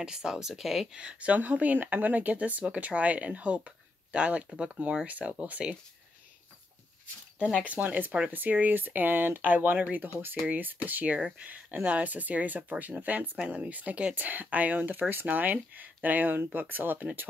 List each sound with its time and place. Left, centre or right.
0.0 s speech: centre
0.9 s speech: right
7.5 s speech: right